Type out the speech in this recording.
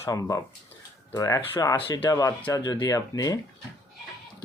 সম্ভব। তো 180টা বাচ্চা যদি আপনি